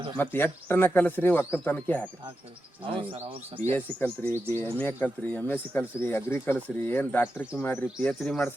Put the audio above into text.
ಮತ್ತೆ ಎಟ್ಟನ ಕಲಸ್ರಿ, ಒಕ್ಕಲ್ತನಕ್ಕೆ ಹಾಕ್ರಿ. ಹೌದು ಸರ್, ಹೌದು sir. BSc ಕಲ್ತ್ರಿ, MA ಕಲ್ತ್ರಿ, MSc ಕಲ್ಸ್ರಿ, agri ಕಲ್ಸ್ರಿ, ಏನ್ ಡಾಕ್ಟ್ರಿಕಿ ಮಾಡ್ರಿ, PhD.